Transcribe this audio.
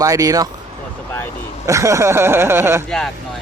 บายดีเนาะ ก็สบายดี ยากหน่อย